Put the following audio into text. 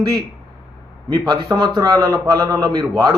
మీ 10 సంవత్సరాల పాలనలో మీరు.